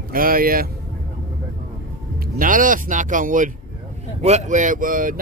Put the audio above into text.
Yeah. Not us, knock on wood. What?